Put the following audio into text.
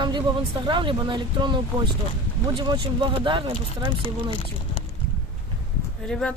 Либо в Инстаграм, либо на электронную почту. Будем очень благодарны и постараемся его найти. Ребята,